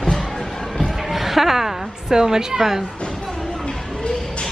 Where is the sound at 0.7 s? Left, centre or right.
Centre.